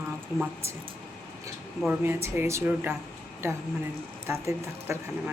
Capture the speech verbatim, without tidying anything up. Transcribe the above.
ঘুমাচ্ছে। বড় মেয়ে আজকে গেছিলো ডাক্তার, মানে দাঁতের ডাক্তারখানা।